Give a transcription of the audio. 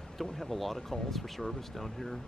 Don't have a lot of calls for service down here.